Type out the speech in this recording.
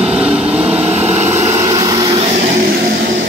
(no speech)